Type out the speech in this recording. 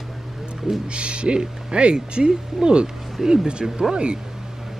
Oh shit. Hey, G, look. These bitches bright.